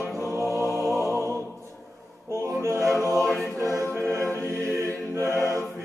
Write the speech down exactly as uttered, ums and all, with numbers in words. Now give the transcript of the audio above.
Gott und erleuchteten in der